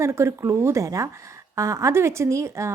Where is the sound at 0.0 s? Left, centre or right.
Right.